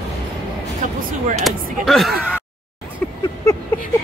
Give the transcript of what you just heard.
Couples who wear Uggs together.